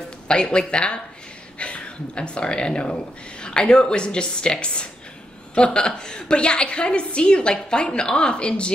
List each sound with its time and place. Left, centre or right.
0.3 s a woman's voice: left